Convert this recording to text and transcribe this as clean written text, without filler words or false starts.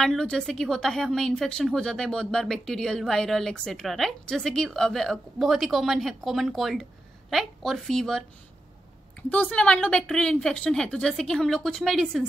मान लो जैसे कि होता है हमें इन्फेक्शन हो जाता है बहुत बार, bacterial, viral etcetera, right. जैसे कि बहुत ही कॉमन है common cold, right, और फीवर। तो उसमें मान लो बैक्टीरियल इन्फेक्शन है, तो जैसे कि हम लोग कुछ मेडिसिन